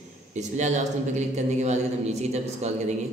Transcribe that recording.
Display वाले option पर click करने के बाद हम नीचे की तरफ स्क्रॉल करेंगे।